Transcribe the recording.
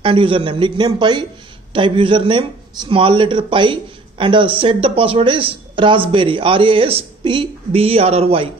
And username, nickname Pi, type username, small letter pi, and set the password is raspberry, RASPBERRY.